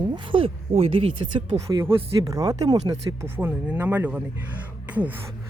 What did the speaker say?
Пуфи? Ой, дивіться, це пуфи. Його зібрати можна, цей пуф, он він намальований. Пуф.